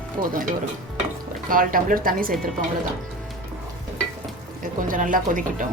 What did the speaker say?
போதும். இது ஒரு கால் டம்ளர் தண்ணி சேர்த்துருப்போம், அவ்வளோதான். இது கொஞ்சம் நல்லா கொதிக்கட்டும்.